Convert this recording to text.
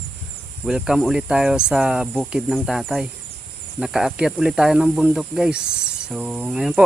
Welcome ulit tayo sa bukid ng tatay. Nakaakyat ulit tayo ng bundok, guys. So ngayon po,